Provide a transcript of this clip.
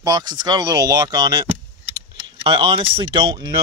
Box, it's got a little lock on it. I honestly don't know.